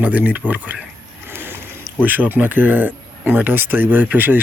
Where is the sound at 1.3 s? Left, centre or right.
Right.